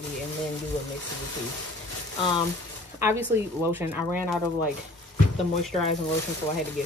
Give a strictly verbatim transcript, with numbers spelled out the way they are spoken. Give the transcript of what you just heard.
And then do a mix of the two. Um, obviously lotion. I ran out of like the moisturizing lotion, so I had to get